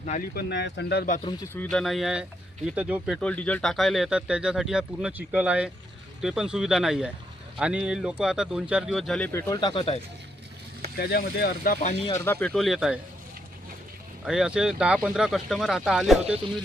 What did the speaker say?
नाली पण नाही, संडास बाथरूमची सुविधा नाही आहे. इथं जो पेट्रोल डिझेल टाकायला येतात त्याच्यासाठी हा पूर्ण चिखल आहे, ते पण सुविधा नाही आहे. आणि लोक आता 2-4 दिवस झाले पेट्रोल टाकत आहेत, त्याच्यामध्ये अर्धा पाणी अर्धा पेट्रोल येत आहे. हे असे 10-15 कस्टमर आता आले होते. तुम्ही.